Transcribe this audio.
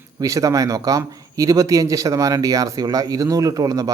വിശദമായി നോക്കാം. 25% DRC ഉള്ള 200 ലിറ്റർ.